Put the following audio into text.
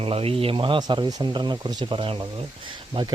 ഈ Yamaha service സെൻറ്ററിനെ കുറിച്ച് പറയാനുള്ളത്. ബാക്കി.